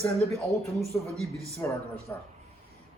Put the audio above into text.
Sende bir Auto Mustafa diye birisi var arkadaşlar.